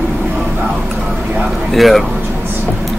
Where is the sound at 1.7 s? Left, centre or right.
Centre.